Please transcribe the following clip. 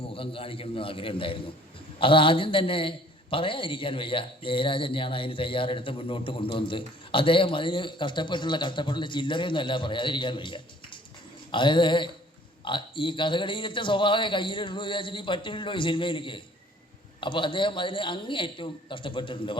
മുഖം കാണിക്കണമെന്ന് ആഗ്രഹം ഉണ്ടായിരുന്നു. അതാദ്യം തന്നെ പറയാതിരിക്കാൻ വയ്യ, ജയരാജ് തന്നെയാണ് അതിന് തയ്യാറെടുത്ത് മുന്നോട്ട് കൊണ്ടുവന്നത്. അദ്ദേഹം അതിന് കഷ്ടപ്പെട്ടുള്ള ചില്ലറയൊന്നുമല്ല, പറയാതിരിക്കാൻ വയ്യ. അതായത് ഈ കഥകളിയിലത്തെ സ്വഭാവമേ കയ്യിലുള്ളൂ വിചാരിച്ചിട്ട് പറ്റില്ലല്ലോ ഈ സിനിമയിലേക്ക്. അപ്പോൾ അദ്ദേഹം അതിന് അങ്ങേയറ്റവും കഷ്ടപ്പെട്ടിട്ടുണ്ട്.